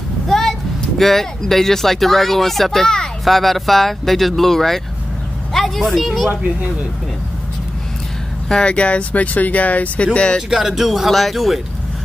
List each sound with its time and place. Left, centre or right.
0.3 s speech: centre
8.5 s speech: centre
10.5 s speech: centre